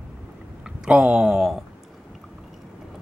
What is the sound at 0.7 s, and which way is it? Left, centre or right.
Speech, centre.